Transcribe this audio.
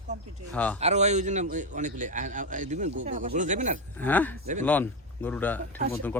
হ্যাঁ। আর ওই জন্য অনেকগুলো দিবেন, গরু দেবেন আর? হ্যাঁ, লন গরুটা ঠিক মতন।